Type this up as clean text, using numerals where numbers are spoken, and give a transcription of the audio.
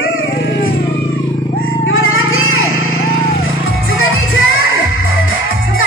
Gimana lagi? Suka DJ? Suka.